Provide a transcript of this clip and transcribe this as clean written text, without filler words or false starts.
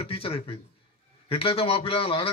Teacher అయిపోయింది. ఎట్లయితే మా పిల్లలు ఆడ.